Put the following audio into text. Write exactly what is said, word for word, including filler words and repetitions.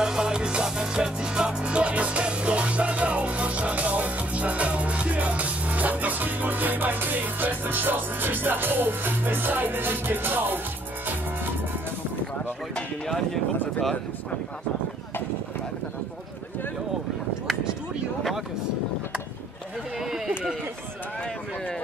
Mal gesagt, ich werd dich packen, doch ich kämpf noch, stand auf und stand auf und stand auf. Yeah. Und ich ging und geh mein Weg, fest entschlossen, ich nach oben, es sei denn, ich geh drauf. War heute genial hier in Wuppertal. Yo. Du hast ein Studio? Marcus. Hey, Simon.